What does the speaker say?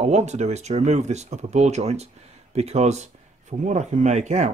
I want to do is to remove this upper ball joint because from what I can make out,